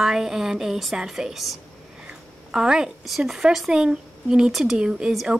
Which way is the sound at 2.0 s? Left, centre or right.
Centre.